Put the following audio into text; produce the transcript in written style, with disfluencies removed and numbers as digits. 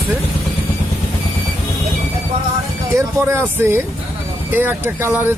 এরপরে আছে এই একটা কালারের।